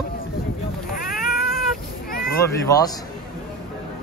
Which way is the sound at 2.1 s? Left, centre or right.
Left.